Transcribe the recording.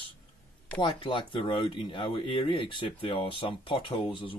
Quite like the road in our area, except there are some potholes as